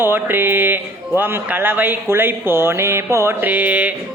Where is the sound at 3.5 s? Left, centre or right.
Right.